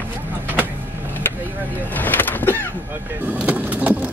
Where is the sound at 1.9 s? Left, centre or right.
Left.